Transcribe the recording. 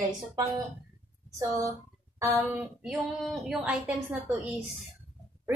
Guys, so yung items na to is